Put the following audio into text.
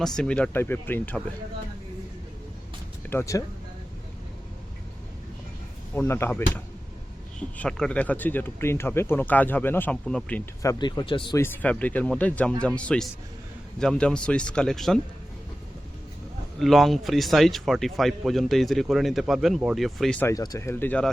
Similar টাইপের print হবে। এটা হচ্ছে ওড়নাটা হবে। এটা শর্টকাটে দেখাচ্ছি, যেহেতু প্রিন্ট হবে, কোনো কাজ হবে না, সম্পূর্ণ প্রিন্ট। ফ্যাব্রিক হচ্ছে সুইস ফ্যাব্রিকের মধ্যে, Zamzam Swiss, Zamzam Swiss collection. Long free size, 45 পর্যন্ত ইজিলি করে নিতে পারবেন। বডিও ফ্রি সাইজ আছে। হেলদি যারা।